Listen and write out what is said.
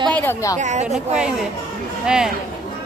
Quay được nhở? Nó quay rồi. Nè.